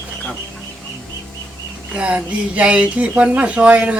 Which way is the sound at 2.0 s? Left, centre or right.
Right.